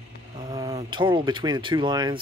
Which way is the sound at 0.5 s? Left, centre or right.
Centre.